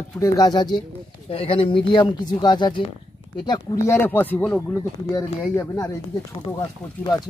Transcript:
ফুটের গাছ আছে, এখানে মিডিয়াম কিছু গাছ আছে। এটা কুরিয়ারে পসিবল, ওগুলো তো কুরিয়ারে নেওয়াই যাবে না। আর এদিকে ছোট গাছ প্রচুর আছে।